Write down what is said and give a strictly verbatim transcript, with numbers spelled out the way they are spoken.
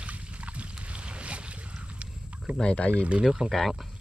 Khúc này tại vì bị nước không cạn.